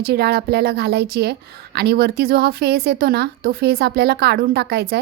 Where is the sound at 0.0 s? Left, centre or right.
Right.